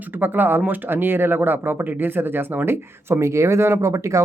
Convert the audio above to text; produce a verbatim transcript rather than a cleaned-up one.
చుట్టుపక్కల ఆల్మోస్ట్ అన్ని ఏరియాలో కూడా ప్రాపర్టీ డీల్స్ అయితే చేస్తున్నామండి. సో మీకు ఏ విధమైన ప్రాపర్టీ కావాలి.